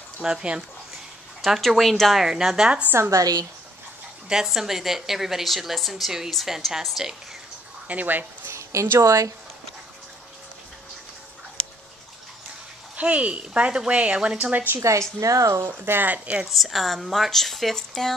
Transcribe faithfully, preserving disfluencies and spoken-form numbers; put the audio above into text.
Love him. Doctor Wayne Dyer. Now that's somebody, that's somebody that everybody should listen to. He's fantastic. Anyway, enjoy. Hey, by the way, I wanted to let you guys know that it's um, March fifth now.